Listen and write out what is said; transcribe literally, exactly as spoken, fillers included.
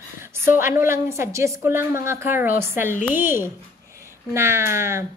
So ano lang, suggest ko lang mga ka-Rosalie na.